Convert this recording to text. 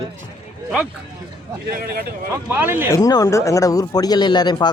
என்ன உண்டு எங்களோட ஊர் பொடியல் எல்லாரையும்.